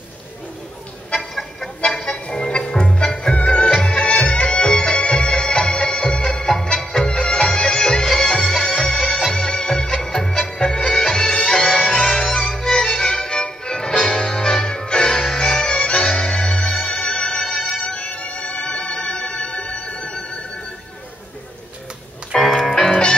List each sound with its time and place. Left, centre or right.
2.2 s music: left; by 9.3 s centre
9.3 s music: centre
12.6 s music: centre
17.5 s music: centre
17.8 s music: left
22.3 s music: centre